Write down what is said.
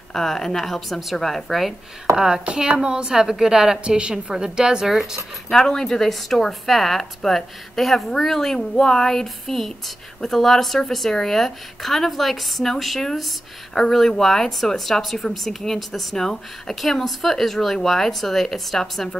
And that helps them survive, right? Camels have a good adaptation for the desert. Not only do they store fat, but they have really wide feet with a lot of surface area, kind of like snowshoes are really wide, so it stops you from sinking into the snow. A camel's foot is really wide, so it stops them from